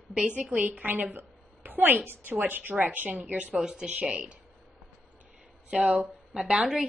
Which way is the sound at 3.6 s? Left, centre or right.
Centre.